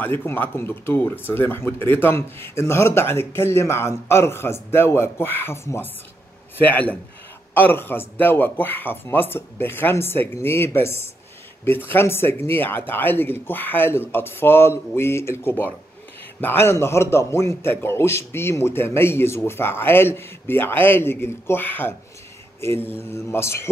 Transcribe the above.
عليكم، معكم دكتور الصيدلي محمود قريطم. النهارده هنتكلم عن ارخص دواء كحه في مصر. فعلا ارخص دواء كحه في مصر ب5 جنيه بس. ب5 جنيه هتعالج الكحه للأطفال والكبار. معانا النهارده منتج عشبي متميز وفعال بيعالج الكحه المصحوبه.